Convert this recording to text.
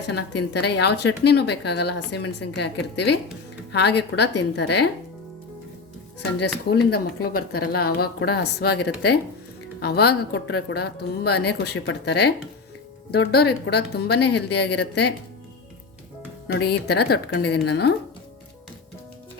ಚೆನ್ನಾಗಿ ತಿಂತಾರೆ. ಯಾವ ಚಟ್ನಿನೂ ಬೇಕಾಗಲ್ಲ, ಹಸಿಮೆಣಸಿನ್ಕಾಯಿ ಹಾಕಿರ್ತೀವಿ, ಹಾಗೆ ಕೂಡ ತಿಂತಾರೆ. ಸಂಜೆ ಸ್ಕೂಲಿಂದ ಮಕ್ಕಳು ಬರ್ತಾರಲ್ಲ, ಆವಾಗ ಕೂಡ ಹಸುವಾಗಿರುತ್ತೆ. ಆವಾಗ ಕೊಟ್ಟರೆ ಕೂಡ ತುಂಬಾ ಖುಷಿ ಪಡ್ತಾರೆ. ದೊಡ್ಡೋರಿಗೆ ಕೂಡ ತುಂಬಾ ಹೆಲ್ದಿಯಾಗಿರುತ್ತೆ. ನೋಡಿ, ಈ ಥರ ತೊಟ್ಕೊಂಡಿದ್ದೀನಿ ನಾನು.